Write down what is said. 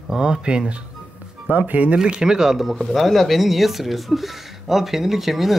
Ah peynir. Lan peynirli kemik aldım o kadar. Hala beni niye ısırıyorsun? Al peynirli kemiğini.